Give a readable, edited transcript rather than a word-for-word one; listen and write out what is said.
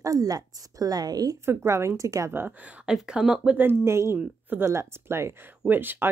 A Let's Play for Growing Together. I've come up with a name for the Let's Play, which I